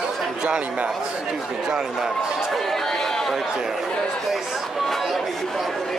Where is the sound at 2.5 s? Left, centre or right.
Centre.